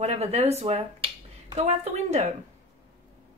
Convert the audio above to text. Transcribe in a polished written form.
Whatever those were, go out the window.